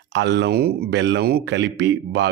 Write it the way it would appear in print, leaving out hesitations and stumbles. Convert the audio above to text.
అల్లం బెల్లం కలిపి బాగా.